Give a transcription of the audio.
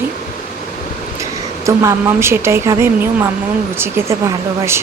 তো মাম্মাম সেটাই খাবে, এমনিও মাম্মাম লুচি খেতে ভালোবাসে।